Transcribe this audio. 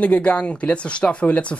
Gegangen. Die letzte Staffel, letzte